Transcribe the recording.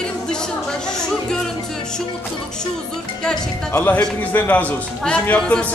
Dışında şu görüntü, şu mutluluk, şu huzur gerçekten Allah hepinizden razı olsun. Bizim yaptığımız